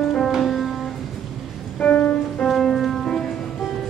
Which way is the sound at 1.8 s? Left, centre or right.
Left.